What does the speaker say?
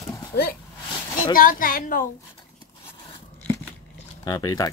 咦？跌咗頂帽。啊，俾大。